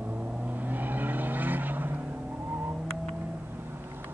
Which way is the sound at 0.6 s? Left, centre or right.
Right.